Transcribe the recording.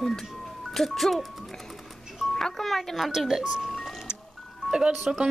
How come I cannot do this? I got stuck on.